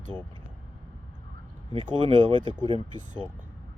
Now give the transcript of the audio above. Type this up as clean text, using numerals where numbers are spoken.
Добре. Ніколи не давайте курям пісок.